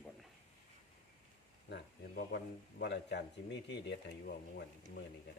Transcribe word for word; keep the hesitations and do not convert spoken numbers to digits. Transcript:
นั่นเห็นบ่บ่บ่อาจารย์สิมีที่เด็ดให้อยู่บ่ม่วนมื้อนี้ก็ได้